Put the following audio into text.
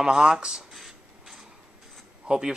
Tomahawks. Hope you